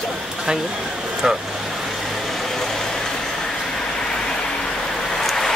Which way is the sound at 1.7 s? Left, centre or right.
Centre.